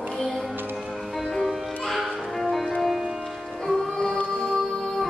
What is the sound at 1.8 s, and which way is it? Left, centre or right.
Music, centre.